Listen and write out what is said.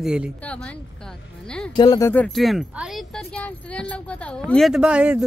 दिली। तब कहत ना। चलत है तो ट्रेन। अरे इतर क्या ट्रेन लौकता हो? ये तो बा, ये।